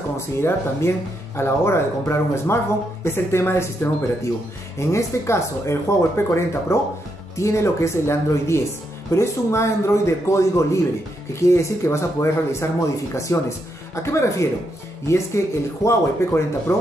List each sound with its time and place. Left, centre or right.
0.4 s speech: left